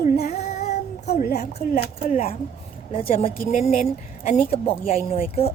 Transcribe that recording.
หลามข้าวหลามข้าวหลามข้าวหลาม เราจะมากินเน้นๆ อันนี้กระบอกใหญ่หน่อยก็